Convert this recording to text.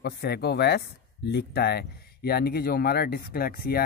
और सेकोवैस लिखता है। यानी कि जो हमारा डिस्लेक्सिया।